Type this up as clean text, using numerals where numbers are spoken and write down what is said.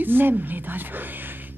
Nemlig, Darv.